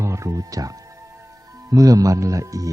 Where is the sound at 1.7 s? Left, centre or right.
Right.